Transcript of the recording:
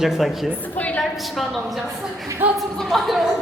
Sanki. Spoiler, pişman olacağız. Hayatımıza mal oldu.